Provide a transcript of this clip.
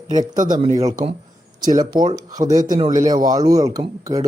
രക്തധമനികൾക്കും ചിലപ്പോൾ ഹൃദയത്തിനുള്ളിലെ വാൾവുകൾക്കും.